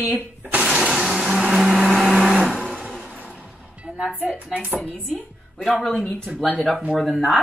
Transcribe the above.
And that's it, nice and easy. We don't really need to blend it up more than that.